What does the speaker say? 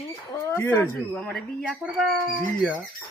ও কি হয়েছে? সাধু, আমারে বিয়া করবা? বিয়া?